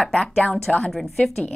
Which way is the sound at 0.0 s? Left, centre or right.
Centre.